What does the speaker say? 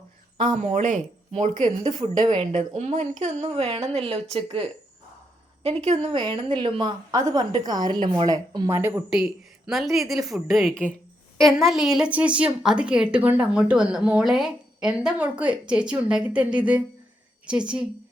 ആ മോളെ, മോൾക്ക് എന്ത് ഫുഡാണ് വേണ്ടത്? ഉമ്മ എനിക്കൊന്നും വേണമെന്നില്ല ഉച്ചക്ക്, എനിക്കൊന്നും വേണമെന്നില്ല ഉമ്മ. അത് പറഞ്ഞിട്ട് കാര്യമില്ല മോളെ, ഉമ്മാന്റെ കുട്ടി നല്ല രീതിയിൽ ഫുഡ് കഴിക്കേ. എന്നാൽ ലീല ചേച്ചിയും അത് കേട്ടുകൊണ്ട് അങ്ങോട്ട് വന്നു. മോളെ, എന്താ മോൾക്ക് ചേച്ചി ഉണ്ടാക്കി തരേണ്ടത്? ചേച്ചി.